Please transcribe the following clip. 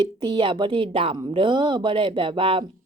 เตี้ย บ่ได้ดำเด้อ บ่ได้แบบว่า